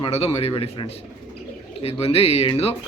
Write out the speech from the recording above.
ಮಾಡೋದು ಮರಿಬೇಡಿ ಫ್ರೆಂಡ್ಸ್. ಇದು ಬಂದು ಈ ಹೆಣ್ಣು.